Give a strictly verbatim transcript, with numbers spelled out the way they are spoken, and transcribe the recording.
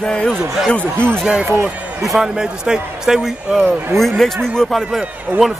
Game. It was a it was a huge game for us. We finally made the state. State week. Uh, we, next week we'll probably play a, a wonderful.